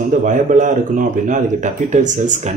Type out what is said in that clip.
வந்து வயபிளாக இருக்கணும் அப்படின்னா அதுக்கு டப்பிட்டல் செல்ஸ்.